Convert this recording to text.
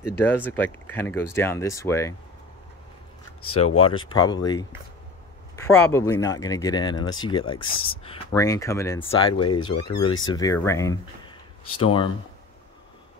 It does look like it kind of goes down this way. So water's probably not going to get in unless you get like rain coming in sideways or like a really severe rain storm.